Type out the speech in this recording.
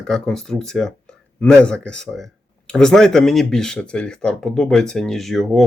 Така конструкція не закисає. Ви знаєте, мені більше цей ліхтар подобається, ніж його.